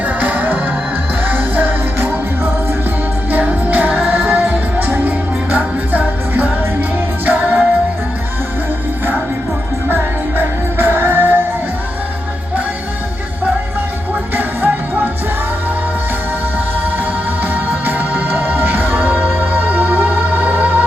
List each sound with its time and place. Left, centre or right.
0.0 s music: right
9.9 s music: right
14.3 s music: right
17.4 s music: right